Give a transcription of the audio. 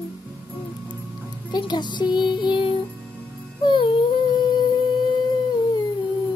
Think I see you. Ooh.